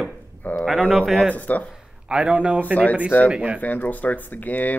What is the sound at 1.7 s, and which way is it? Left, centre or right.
Speech, centre.